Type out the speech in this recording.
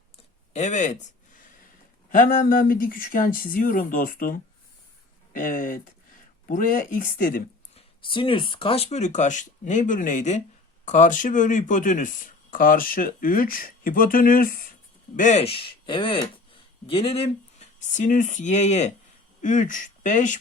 Evet. Hemen ben bir dik üçgen çiziyorum dostum. Evet. Buraya x dedim. Sinüs kaç bölü kaç? Ne bölü neydi? Karşı bölü hipotenüs. Karşı 3, hipotenüs 5. Evet. Gelelim sinüs y'ye. 3, 5.